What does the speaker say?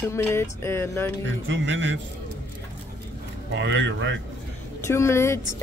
2 minutes and 90. In 2 minutes. Oh, yeah, you're right. 2 minutes.